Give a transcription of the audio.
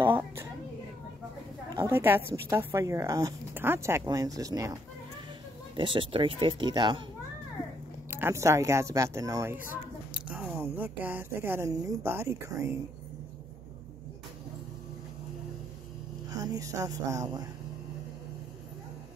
Salt. Oh, they got some stuff for your contact lenses now. This is $3.50 though. I'm sorry guys about the noise. Oh, look guys, they got a new body cream. Honey sunflower.